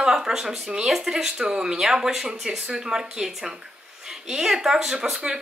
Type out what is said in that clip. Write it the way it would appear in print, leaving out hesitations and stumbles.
В прошлом семестре, что меня больше интересует маркетинг. И также, поскольку